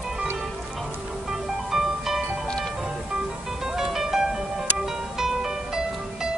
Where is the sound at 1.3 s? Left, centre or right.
Centre.